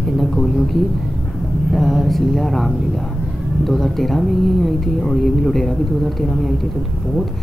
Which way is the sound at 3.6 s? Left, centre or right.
Centre.